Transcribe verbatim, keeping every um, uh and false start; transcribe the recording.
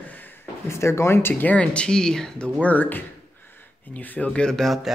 If they're going to guarantee the work and you feel good about that.